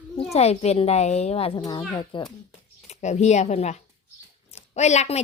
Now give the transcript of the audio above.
มันใจเป็นใดวาสนาใส่เกิบเฮียเพิ่นว่ะ โอ้ยรักไม่